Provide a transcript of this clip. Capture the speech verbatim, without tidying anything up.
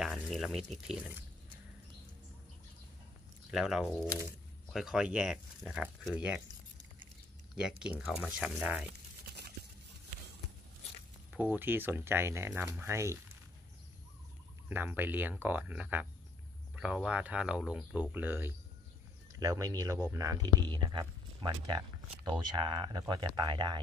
ารย์นิรมิตอีกทีหนึ่ง แล้วเรา ค่อยๆแยกนะครับคือแยก แยกกิ่งเขามาชำได้ ผู้ที่สนใจแนะนำให้ นำไปเลี้ยงก่อนนะครับ เพราะว่าถ้าเราลงปลูกเลย แล้วไม่มีระบบน้ำที่ดีนะครับมันจะโตช้าแล้วก็จะตายได้